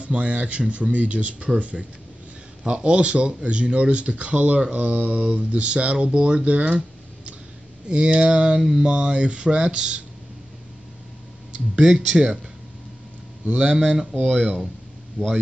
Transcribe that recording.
My action for me just perfect. Also, as you notice, the color of the saddleboard there and my frets. Big tip, lemon oil while